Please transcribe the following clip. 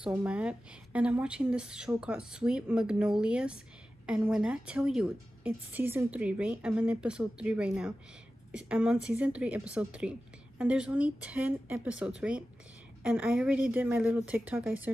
So mad. And I'm watching this show called Sweet Magnolias. And when I tell you, it's season 3, right? I'm on episode 3 right now. I'm on season 3, episode 3. And there's only 10 episodes, right? And I already did my little TikTok. I